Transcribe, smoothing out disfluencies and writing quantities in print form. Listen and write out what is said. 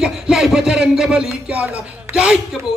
లై బజరంగ్ బలి క్యాల జై.